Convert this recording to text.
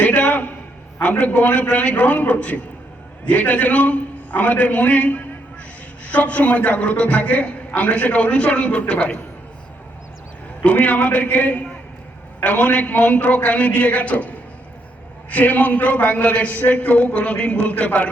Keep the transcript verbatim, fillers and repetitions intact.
এটা আমরা মনে প্রাণে গ্রহণ করছি যে এটা যেন আমাদের মনে সব সময় জাগ্রত থাকে, আমরা সেটা অনুসরণ করতে পারি। তুমি আমাদেরকে এমন এক মন্ত্র কানে দিয়ে গেছো, সে মন্ত্র বাংলাদেশে কেউ কোনোদিন ভুলতে পারবে।